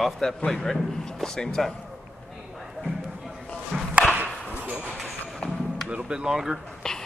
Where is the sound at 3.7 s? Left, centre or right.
Right.